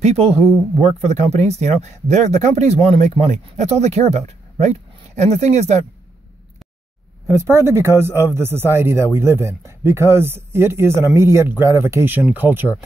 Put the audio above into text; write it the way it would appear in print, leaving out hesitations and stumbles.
People who work for the companies, you know, the companies want to make money. That's all they care about, right? And the thing is that, and it's partly because of the society that we live in, because it is an immediate gratification culture.